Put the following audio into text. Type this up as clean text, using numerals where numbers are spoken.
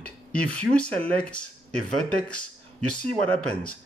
If you select a vertex, you see what happens.